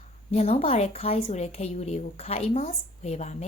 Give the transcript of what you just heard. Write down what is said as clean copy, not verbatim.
မျက်လုံးပါတဲ့ kai ဆိုတဲ့ခရုတွေကို 買います ဝယ်ပါမယ်။